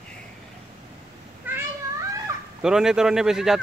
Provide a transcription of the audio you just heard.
Turun nih, bisa jatuh.